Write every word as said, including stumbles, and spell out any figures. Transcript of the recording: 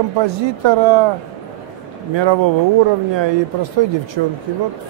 Композитора мирового уровня и простой девчонки. Вот.